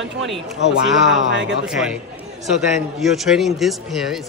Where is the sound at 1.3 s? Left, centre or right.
Right.